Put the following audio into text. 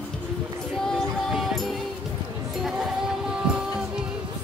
C'est la vie, c'est la vie.